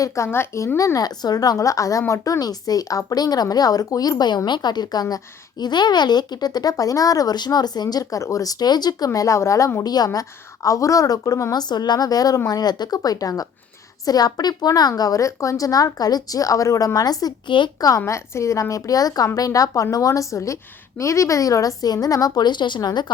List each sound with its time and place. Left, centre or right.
0.3 s speech: left
0.9 s a woman's voice: left
2.4 s a woman's voice: left
9.1 s speech: left
9.8 s a woman's voice: left
11.5 s a woman's voice: left
18.0 s a woman's voice: left